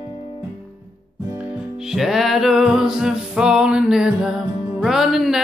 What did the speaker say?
Shadows are falling and I'm running.